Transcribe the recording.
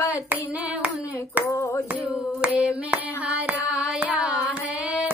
पति ने उनको जुए में हराया है।